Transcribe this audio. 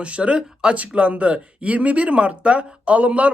Sonuçları açıklandı. 21 Mart'ta alımlar